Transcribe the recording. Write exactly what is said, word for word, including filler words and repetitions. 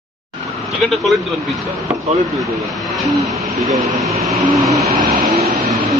চিকেনটা সলিড দেবেন পিসটা। সলিড দিয়ে দেবো, ঠিক আছে।